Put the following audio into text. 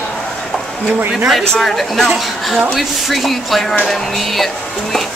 I mean, were you We played hard. No? We freaking played hard, and we.